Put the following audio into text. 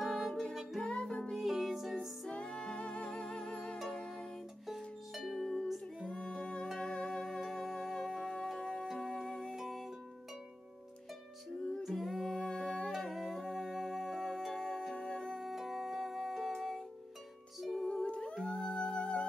Will never be the same. Today, today, today.